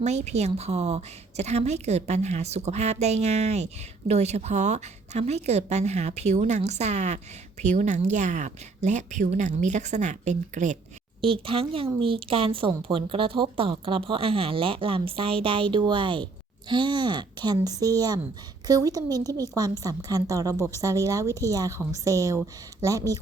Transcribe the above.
ไม่เพียงพอ จะทำให้เกิดปัญหาสุขภาพได้ง่าย โดยเฉพาะทำให้เกิดปัญหาผิวหนังสาก ผิวหนังหยาบ และผิวหนังมีลักษณะเป็นเกล็ด อีกทั้งยังมีการส่งผลกระทบต่อกระเพาะอาหารและลำไส้ได้ด้วย 5. แคลเซียม คือวิตามินที่มีความสำคัญต่อระบบสรีรวิทยาของเซลล์ และมี